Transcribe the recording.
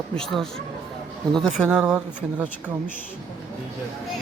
Yapmışlar. Bunda da fener var. Fener açık kalmış.